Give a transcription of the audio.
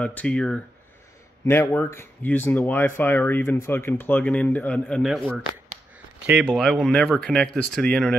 To your network using the Wi-Fi or even fucking plugging in a network cable. I will never connect this to the internet.